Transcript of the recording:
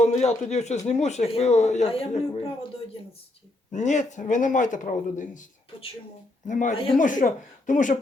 Ну я тоді все знімуся, як ви. Як А я маю ви. право до 11. Ні, ви не маєте права до 11. Почему? Не маєте. А як Тому що.